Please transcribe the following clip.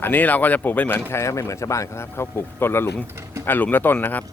อันนี้เราก็จะปลูกไม่เหมือนใครครับไม่เหมือนชาวบ้านครับเขาปลูกต้นละหลุมหลุมละต้นนะครับ